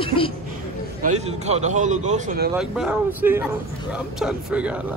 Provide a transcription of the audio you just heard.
I used to call the Holy Ghost and they're like, bro, I don't see it. I'm trying to figure out.